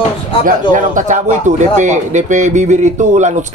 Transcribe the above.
Apa jo? Jangan tacabu itu, depe bibir itu lanut.